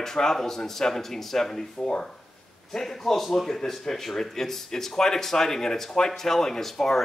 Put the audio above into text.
Travels in 1774. Take a close look at this picture. It's quite exciting and it's quite telling as far